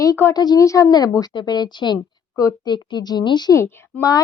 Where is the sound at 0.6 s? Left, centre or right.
Left.